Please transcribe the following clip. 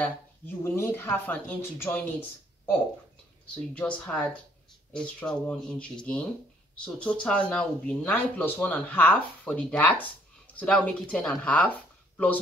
You will need half an inch to join it up. So you just add extra 1 inch again. So total now will be 9 plus 1.5 for the dart. So that will make it 10.5 plus.